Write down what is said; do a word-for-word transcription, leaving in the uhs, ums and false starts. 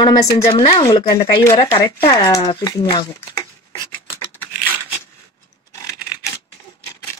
கவனமாக செஞ்சோம்னா உங்களுக்கு அந்த கை வர கரெக்டாக ஃபிட்டிங் ஆகும்.